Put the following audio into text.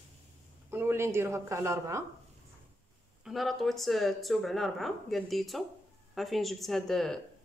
ونولي نديرو هكا على 4. هنا راه طويت الثوب على 4 قديتو. ها فين جبت هاد.